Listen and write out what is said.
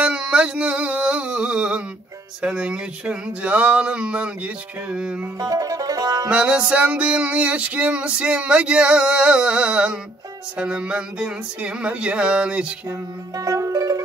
Mecnun, senin için canımdan geçkin. Beni sendin hiç kim sevmegen, seni mendin sevmegen hiç kim.